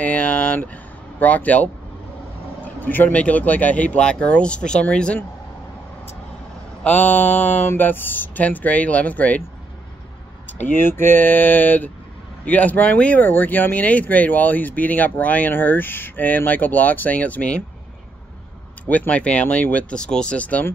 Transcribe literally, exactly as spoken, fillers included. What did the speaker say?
And Brock Delp. You try to make it look like I hate black girls for some reason. Um, that's tenth grade, eleventh grade. You could, you could ask Brian Weaver working on me in eighth grade while he's beating up Ryan Hirsch and Michael Block, saying it's me. With my family, with the school system.